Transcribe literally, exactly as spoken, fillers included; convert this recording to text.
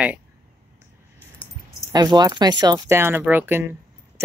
Right. I've walked myself down a broken